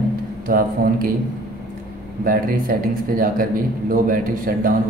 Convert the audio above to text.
तो आप फ़ोन की बैटरी सेटिंग्स पे जाकर भी लो battery shutdown.